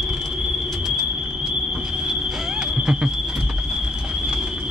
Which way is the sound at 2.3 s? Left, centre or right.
Centre.